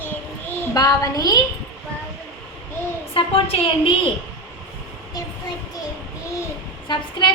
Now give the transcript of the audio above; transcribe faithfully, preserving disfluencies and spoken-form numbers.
బావని సపోర్ట్ చేయండి. సబ్స్క్రైబ్.